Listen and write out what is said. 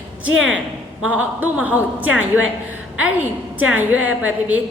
ကြံမဟုတ်သူ့မဟုတ်ကြံရွက်အဲ့ဒီကြံရွက်ပဲဖြစ်ဖြစ်။